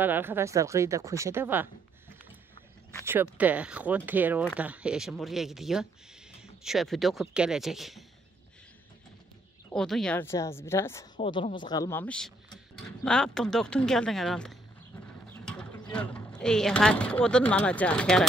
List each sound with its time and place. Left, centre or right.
0.0 s speech: centre
3.1 s speech: centre
9.8 s a woman's voice: centre
11.1 s a woman's voice: left; by 18.2 s centre